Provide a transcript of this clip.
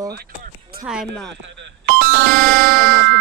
Time up.